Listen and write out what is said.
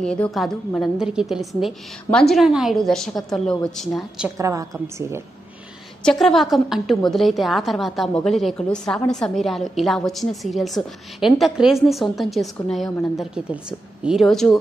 ఏదో కాదు, మనందరికీ తెలిసిందే, మంజులా నాయుడు దర్శకత్వంలో వచ్చిన చక్రవాకం సీరియల్. చక్రవాకం అంటూ మొదలైతే ఆ తర్వాత మొగలి రేకులు, శ్రావణ సమీరాలు ఇలా వచ్చిన సీరియల్స్ ఎంత క్రేజ్ని సొంతం చేసుకున్నాయో మనందరికీ తెలుసు. ఈరోజు